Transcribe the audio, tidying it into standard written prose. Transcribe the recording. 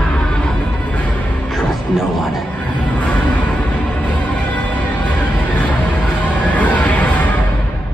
Trust no one.